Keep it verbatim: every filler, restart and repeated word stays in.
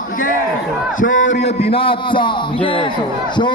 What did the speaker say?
शौर्य दिनाचा. विजय असो. शौर्य.